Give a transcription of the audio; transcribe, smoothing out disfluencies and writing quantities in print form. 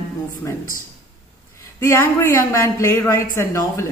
Movement. The Angry Young Man playwrights and novelists.